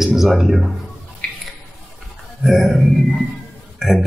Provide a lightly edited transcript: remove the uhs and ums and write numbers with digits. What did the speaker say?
Business idea. And